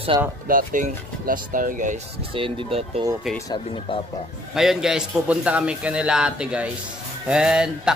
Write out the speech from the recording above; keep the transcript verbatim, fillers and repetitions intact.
Sa dating last star guys, kasi hindi daw to okay sabi ni Papa. Ngayon guys, pupunta kami kanila ate guys. And